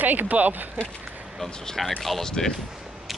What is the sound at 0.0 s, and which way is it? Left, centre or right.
Speech, right.